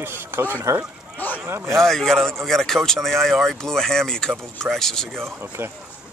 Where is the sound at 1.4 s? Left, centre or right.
Right.